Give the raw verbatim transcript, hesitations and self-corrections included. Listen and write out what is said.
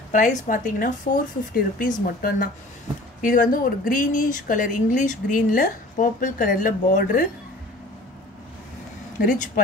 Price பார்த்தீங்கன்னா four fifty rupees மட்டும்தான். இது வந்து ஒரு greenish colour, English க்ரீனில் பர்பிள் கலரில் பார்ட்ரு, ரிச்.